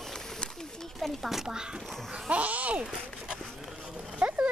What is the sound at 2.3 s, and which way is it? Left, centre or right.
Speech, right.